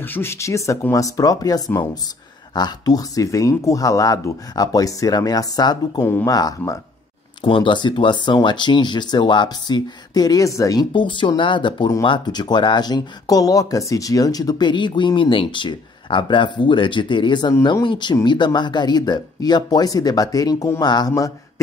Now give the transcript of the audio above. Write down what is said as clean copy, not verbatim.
Justiça com as próprias mãos. Arthur se vê encurralado após ser ameaçado com uma arma. Quando a situação atinge seu ápice, Teresa, impulsionada por um ato de coragem, coloca-se diante do perigo iminente. A bravura de Teresa não intimida Margarida e, após se debaterem com uma arma,